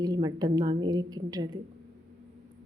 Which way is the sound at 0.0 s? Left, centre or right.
Centre.